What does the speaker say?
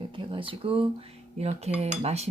이렇게 해가지고 이렇게.